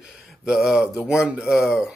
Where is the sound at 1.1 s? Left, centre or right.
Centre.